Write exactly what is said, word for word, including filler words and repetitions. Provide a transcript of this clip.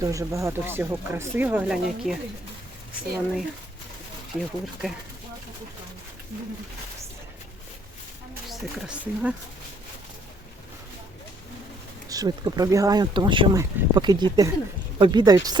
Дуже багато всього красивого. Глянь, які слони, фігурки. Все, все красиве. Швидко пробігаю, тому що ми, поки діти обідають, все.